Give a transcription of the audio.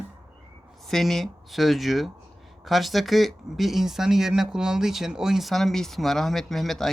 Seni sözcüğü karşıdaki bir insanın yerine kullanıldığı için o insanın bir ismi var. Ahmet, Mehmet,